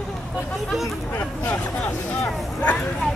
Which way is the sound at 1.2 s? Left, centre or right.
Left.